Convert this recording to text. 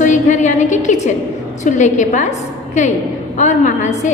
रसोई घर यानी कि किचन, चूल्हे के पास गई और वहाँ से।